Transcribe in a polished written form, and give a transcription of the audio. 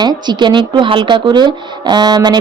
Chicken একটু হালকা করে মানে।